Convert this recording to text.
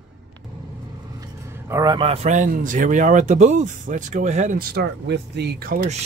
All right, my friends, here we are at the booth. Let's go ahead and start with the color